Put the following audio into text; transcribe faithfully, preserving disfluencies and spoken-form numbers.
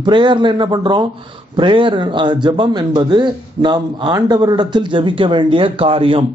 பிரேயர்ல என்ன பண்றோம்? பிரேயர், ஜெபம் என்பது நாம் ஆண்டவரிடத்தில் ஜெபிக்க வேண்டிய காரியம்.